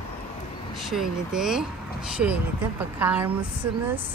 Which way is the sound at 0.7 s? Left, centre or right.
Centre.